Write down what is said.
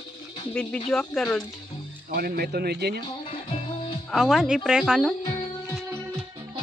Bidbidyo ak garod. Awan may tunoy dyan ya. Awan, ipre ka no?